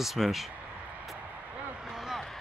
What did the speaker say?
Smeješ?